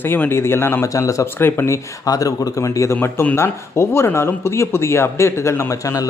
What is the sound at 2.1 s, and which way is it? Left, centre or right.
Speech, left.